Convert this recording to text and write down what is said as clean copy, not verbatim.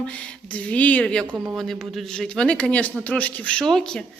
Двір, в якому вони будуть жити. Вони, звісно, трошки в шокі.